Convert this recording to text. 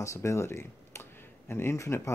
Possibility. An infinite